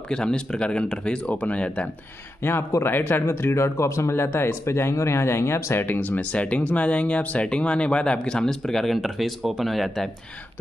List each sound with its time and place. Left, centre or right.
0.1 s speech: centre
2.4 s speech: left; by 10.1 s centre